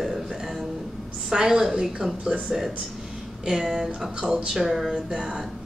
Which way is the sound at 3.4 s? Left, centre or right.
Centre.